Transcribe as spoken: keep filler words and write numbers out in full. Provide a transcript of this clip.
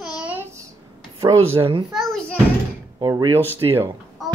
Is Frozen. Frozen. Or real steel?